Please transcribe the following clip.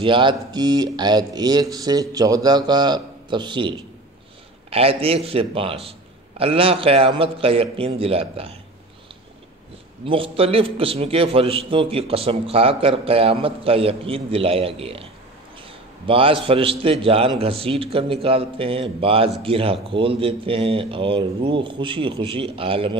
की आयत 1 से 14 का तफसीर। आयत 1 से 5 अल्लाह क़यामत का यकीन दिलाता है। मुख्तलिफ़ किस्म के फ़रिश्तों की कसम खाकर क़यामत का यकीन दिलाया गया है। बाज़ फ़रिश्ते जान घसीट कर निकालते हैं, बाज़ गिरह खोल देते हैं और रूह खुशी खुशी आलम।